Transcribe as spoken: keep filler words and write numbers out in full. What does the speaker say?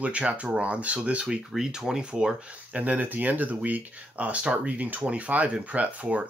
Chapter we're on. So this week, read twenty-four, and then at the end of the week, uh, start reading twenty-five in prep for